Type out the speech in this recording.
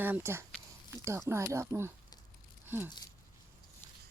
ามจ้ะ อีกดอกน้อยดอกหนึ่ง